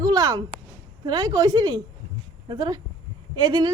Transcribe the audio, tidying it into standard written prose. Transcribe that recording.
গুলাম তোরা আমি কইছি নি তোরা এদিন।